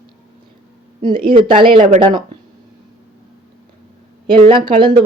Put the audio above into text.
இது தலையில் விடணும். எல்லாம் கலந்து.